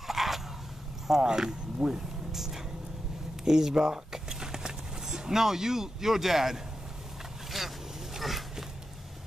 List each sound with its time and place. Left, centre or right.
0.0 s dog: centre
1.0 s speech: centre
7.5 s vehicle: centre